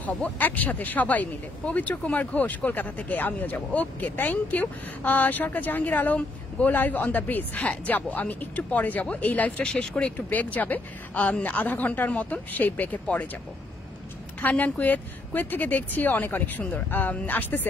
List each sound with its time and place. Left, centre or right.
0.0 s speech: left
9.6 s speech: centre
14.5 s speech: left